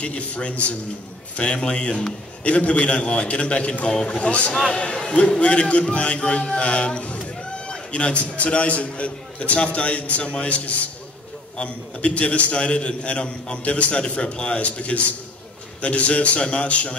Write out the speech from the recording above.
Get your friends and family and even people you don't like, get them back involved, because we got a good playing group. You know, today's a tough day in some ways because I'm a bit devastated, and I'm devastated for our players because they deserve so much. I